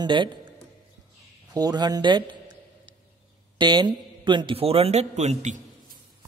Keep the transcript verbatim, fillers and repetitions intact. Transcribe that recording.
Hundred, four hundred ten, twenty, four hundred twenty.